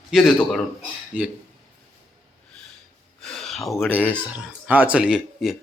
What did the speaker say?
ये, देतो काढून, ये. अवघड आहे सर. हा, चल, ये ये.